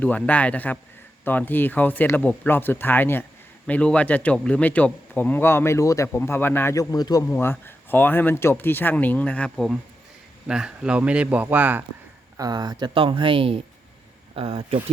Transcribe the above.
ด่วนได้นะครับ ตอนที่เขาเซตระบบรอบสุดท้ายเนี่ย ไม่รู้ว่าจะจบหรือไม่จบ ผมก็ไม่รู้แต่ผมภาวนายกมือท่วมหัว ขอให้มันจบที่ช่างหนิงนะครับผม นะเราไม่ได้บอกว่า จะต้องให้ จบที่